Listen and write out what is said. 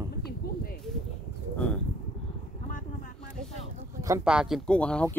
ມັນກິນກຸ້ງເດ້. ເອີ ເຮົາມາ ມາແຕ່ເຊົ້າ. ຄັນປາກິນກຸ້ງ ເຮົາກິ